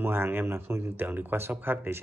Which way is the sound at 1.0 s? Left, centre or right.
Right.